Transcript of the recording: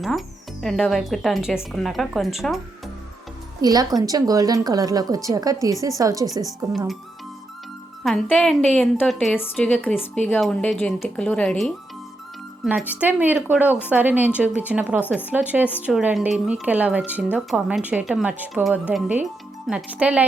రెండో వైపుకి టర్న్ చేసుకున్నాక కొంచెం ఇలా కొంచెం గోల్డెన్ కలర్లోకి వచ్చాక తీసి సర్వ్ చేసేసుకుందాం. అంతే అండి, ఎంతో టేస్టీగా క్రిస్పీగా ఉండే జంతికలు రెడీ. నచ్చితే మీరు కూడా ఒకసారి నేను చూపించిన ప్రాసెస్లో చేసి చూడండి. మీకు ఎలా వచ్చిందో కామెంట్ చేయటం మర్చిపోవద్దండి. నచ్చితే లైక్.